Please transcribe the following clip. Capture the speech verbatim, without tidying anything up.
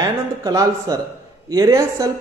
Dayanand Kalal sir, area self.